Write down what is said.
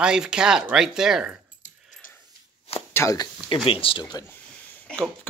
Live cat right there. Tug, you're being stupid. Go.